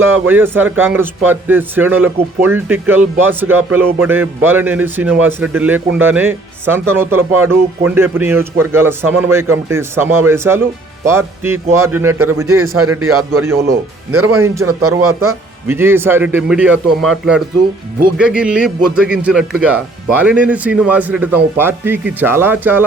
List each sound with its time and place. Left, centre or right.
0.1 s speech: centre
13.3 s speech: centre
14.7 s speech: right
15.0 s speech: centre